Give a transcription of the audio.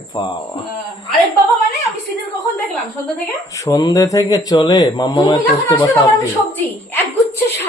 বাবা। আরে বাবা, মানে আমি সিরিয়াল কখন দেখলাম? সন্ধ্যা থেকে। সন্ধে থেকে চলে মাম্মামের পড়তে বসা অব্দি। সবজি এক গুচ্ছে।